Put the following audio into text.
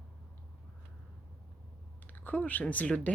Кожен з людей.